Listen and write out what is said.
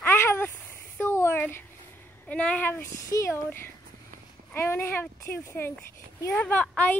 I have a sword and I have a shield. I only have two things. You have an ice.